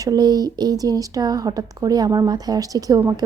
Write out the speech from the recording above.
আসলে এই জিনিসটা হঠাৎ করে আমার মাথায় আসছে, কেউ আমাকে।